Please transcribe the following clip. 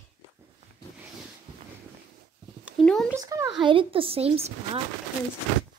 You know, I'm just gonna hide at the same spot because